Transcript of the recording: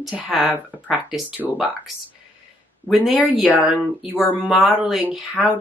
To have a practice toolbox. When they are young, you are modeling how